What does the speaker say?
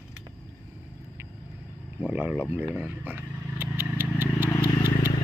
Mà lại lụm liền nè.